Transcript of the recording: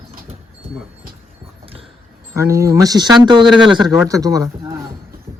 आणि म्हशी शांत वगैरे झाल्यासारखं वाटतं का तुम्हाला? हा.